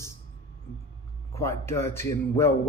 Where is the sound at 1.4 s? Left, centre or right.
Centre.